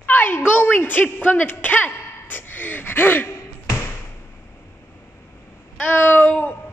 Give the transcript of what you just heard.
I going take from the cat. Oh.